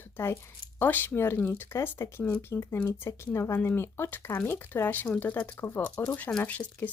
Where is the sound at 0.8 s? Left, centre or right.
Left.